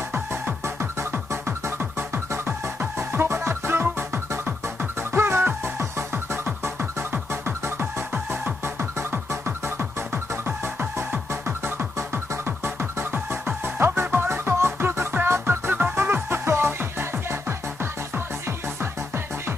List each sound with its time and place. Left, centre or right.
0.1 s music: right
5.8 s music: right
6.8 s music: right